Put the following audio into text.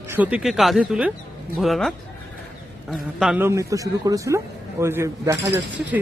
সতীকে কাঁধে তুলে ভোলানাথ তাণ্ডব নৃত্য শুরু করেছিল। ওই যে দেখা যাচ্ছে সেই।